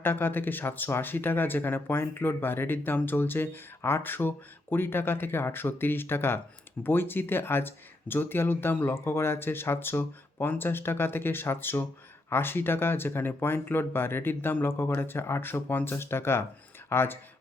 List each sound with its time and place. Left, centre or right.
0.0 s speech: left